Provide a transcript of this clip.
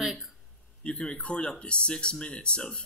You can record up to 6 minutes of